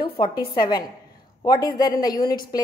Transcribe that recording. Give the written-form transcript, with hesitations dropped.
47. What is there in the units place?